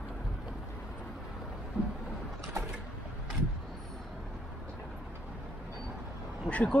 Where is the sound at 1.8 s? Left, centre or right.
Centre.